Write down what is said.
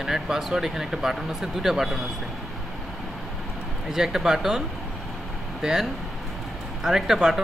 Generate password, এখানে একটা button আছে, দুইটা বাটন আছে, এই যে একটা বাটন, দেন আরেকটা বাটন।